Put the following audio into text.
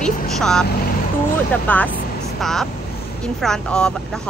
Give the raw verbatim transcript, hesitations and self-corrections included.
Thrift shop to the bus stop in front of the